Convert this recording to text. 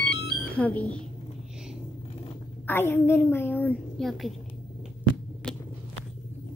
Hubby. I am getting my own. Yeah,